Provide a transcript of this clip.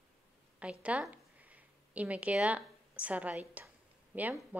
Ahí está. Y me queda cerradito. Bien.